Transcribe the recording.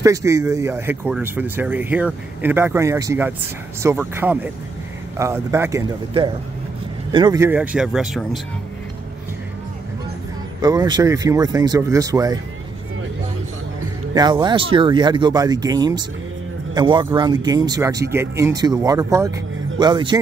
Basically the headquarters for this area here. In the background, you actually got Silver Comet, the back end of it there. And over here, you actually have restrooms. But we're going to show you a few more things over this way. Now, last year, you had to go by the games and walk around the games to actually get into the water park. Well, they changed.